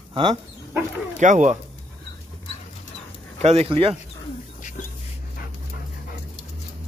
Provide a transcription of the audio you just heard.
हाँ, क्या हुआ? क्या देख लिया?